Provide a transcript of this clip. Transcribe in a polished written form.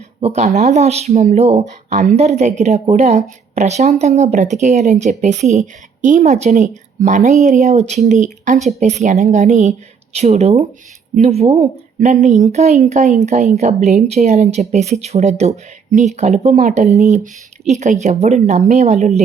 ఒక అనాథాశ్రమంలో అందరి దగ్గర కూడా ప్రశాంతంగా బ్రతికేయాలని చెప్పేసి ఈ మధ్యనే మన ఏరియా వచ్చింది అని చెప్పేసి అనగానే, చూడు నువ్వు నన్ను ఇంకా ఇంకా ఇంకా ఇంకా బ్లేమ్ చేయాలని చెప్పేసి చూడొద్దు. నీ కలుపు మాటల్ని ఇక ఎవ్వడు నమ్మేవాళ్ళు.